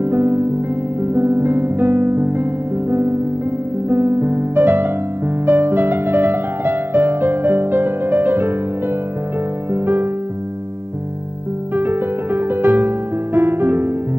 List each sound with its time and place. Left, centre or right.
0.0 s music: right
11.7 s music: right